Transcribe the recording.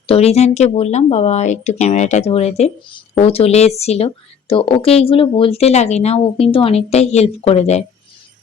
তো রিধানকে বললাম, বাবা একটু ক্যামেরাটা ধরে দে, ও চলে এসেছিলো। তো ওকে এইগুলো বলতে লাগে না, ও কিন্তু অনেকটাই হেল্প করে দেয়।